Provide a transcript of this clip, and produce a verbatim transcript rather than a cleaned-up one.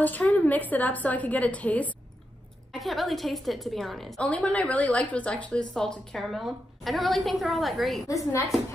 I was trying to mix it up so I could get a taste. I can't really taste it, to be honest. Only one I really liked was actually salted caramel. I don't really think they're all that great. This next